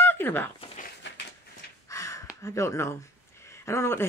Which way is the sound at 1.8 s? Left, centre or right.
Left.